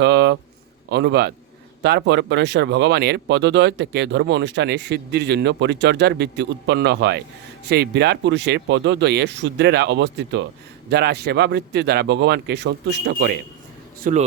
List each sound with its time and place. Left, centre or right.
0.0 s a sound: right
0.9 s a man's voice: right
14.0 s a man's voice: right